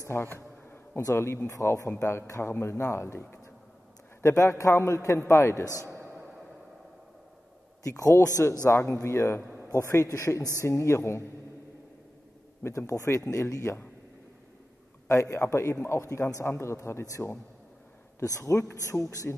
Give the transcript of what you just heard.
Tag unserer lieben Frau vom Berg Karmel nahelegt. Der Berg Karmel kennt beides. Die große, sagen wir, prophetische Inszenierung mit dem Propheten Elia, aber eben auch die ganz andere Tradition des Rückzugs in